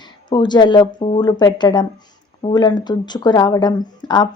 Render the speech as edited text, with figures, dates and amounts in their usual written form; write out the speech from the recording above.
పూజలో పూలు పెట్టడం, పూలను తుంచుకురావడం, ఆ.